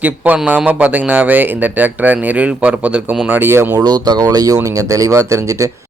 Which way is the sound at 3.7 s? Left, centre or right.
Right.